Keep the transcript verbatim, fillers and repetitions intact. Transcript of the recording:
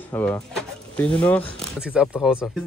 Aber fehlen nur noch. Jetzt geht's ab nach Hause.